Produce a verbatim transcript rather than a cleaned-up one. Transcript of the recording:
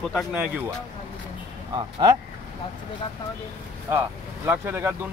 පොතක් නෑ කිව්වා. ආ ඈ? ලක්ෂ දෙකක් තව දෙන්න. ආ ලක්ෂ දෙකක් දුන්න.